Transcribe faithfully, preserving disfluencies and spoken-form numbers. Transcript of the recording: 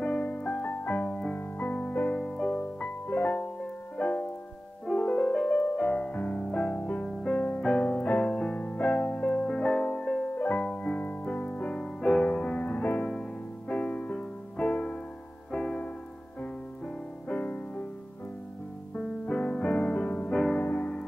(no speech)